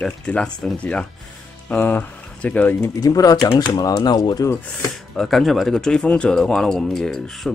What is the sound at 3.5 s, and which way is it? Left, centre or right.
Speech, left.